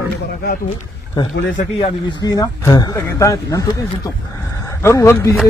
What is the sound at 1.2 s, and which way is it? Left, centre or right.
Speech, left.